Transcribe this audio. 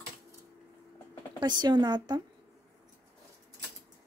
Пасіоната.